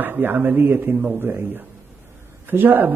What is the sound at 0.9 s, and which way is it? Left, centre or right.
Speech, centre.